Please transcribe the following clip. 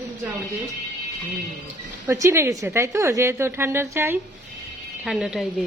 ও চিনে গেছে তাই তো, যেহেতু ঠান্ডার চাই, ঠান্ডাটাই।